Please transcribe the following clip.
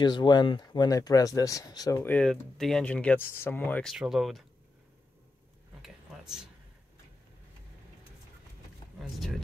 When I press this, so the engine gets some more extra load. Okay, let's do it.